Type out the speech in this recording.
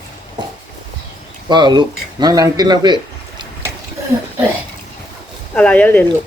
ก็ลูกนั่งกินแล้วพี่ อะไรอะเรียนลูก